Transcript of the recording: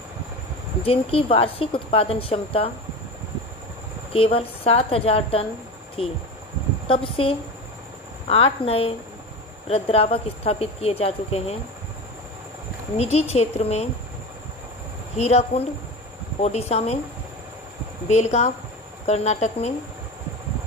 जिनकी वार्षिक उत्पादन क्षमता केवल 7,000 टन थी। तब से 8 नए प्रद्रावक स्थापित किए जा चुके हैं। निजी क्षेत्र में हीराकुंड ओडिशा में, बेलगांव कर्नाटक में।